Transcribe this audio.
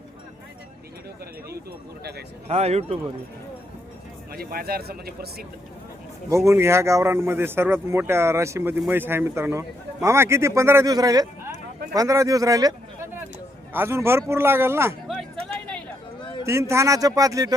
Video करायला YouTube वर टाकायचं. हा, युट्यूबवर. म्हणजे बाजारचं म्हणजे प्रसिद्ध. बघून घ्या, गावरांमध्ये सर्वात मोठ्या राशीमध्ये म्हैस आहे मित्रांनो. मामा, किती? 15 दिवस राहिले? 15 दिवस राहिले, अजून भरपूर लागेल ना? तीन थानाचं 5 लिटर.